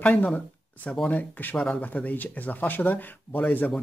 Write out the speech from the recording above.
5 دانه زبان کشور البته در اینجا اضافه شده. بالای زبان.